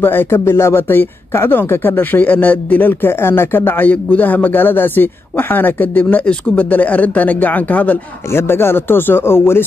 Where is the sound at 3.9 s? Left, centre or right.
Left.